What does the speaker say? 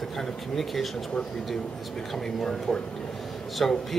The kind of communications work we do is becoming more important. So